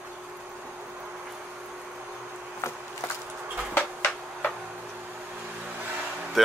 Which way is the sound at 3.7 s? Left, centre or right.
Left.